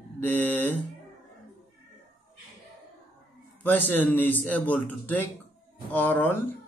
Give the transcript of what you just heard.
The patient is able to take oral.